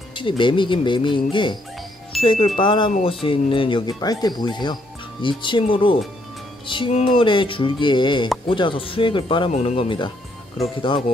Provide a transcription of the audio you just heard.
확실히 매미긴 매미인 게 수액을 빨아먹을 수 있는 여기 빨대 보이세요? 이 침으로 식물의 줄기에 꽂아서 수액을 빨아먹는 겁니다. 그렇기도 하고.